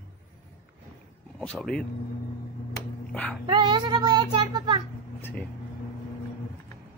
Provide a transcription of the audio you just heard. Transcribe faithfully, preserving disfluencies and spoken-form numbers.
Vamos a abrir. Pero yo se lo voy a echar, papá. Sí.